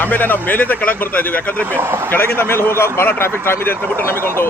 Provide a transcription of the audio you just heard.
ಆಮೇಲೆ ನಾವು ಮೇಲಿಂದ ಕೆಳಗೆ ಬರ್ತಾ ಇದೀವಿ, ಯಾಕಂದ್ರೆ ಕೆಳಗಿಂದ ಮೇಲೆ ಹೋಗುವಾಗ ಬಹಳ ಟ್ರಾಫಿಕ್ ಜಾಮ್ ಇದೆ ಅಂತ ಬಿಟ್ಟು ನಮಗೆ ಒಂದು.